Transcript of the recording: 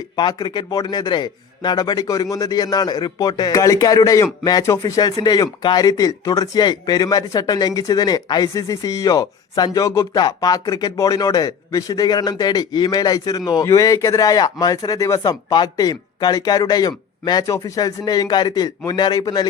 Pak cricket ബോർഡിനെതിരെ നടപടിക്കൊരുങ്ങുന്നത് എന്നാണ് report. കളിക്കാരുടെയും match ഓഫീഷ്യൽസിന്റെയും കാര്യത്തിൽ തുടർച്ചയായി പെരുമാറ്റച്ചട്ടം ലംഘിച്ചതിന് ICC CEO Sanjog Gupta Pak cricket ബോർഡിനോട് വിശദീകരണം തേടി ഇമെയിൽ അയച്ചിരുന്നു. UAEക്കെതിരായ മത്സര ദിവസം പാക് ടീം കളിക്കാരുടെയും മാച്ച് ഓഫീഷ്യൽസിന്റെയും കാര്യത്തിൽ മുന്നറിയിപ്പ് നൽകി.